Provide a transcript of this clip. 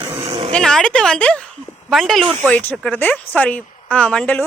தென் அடுத்து வந்து வண்டலூர் போயிட்டுருக்கிறது. சாரி, வண்டலூர்.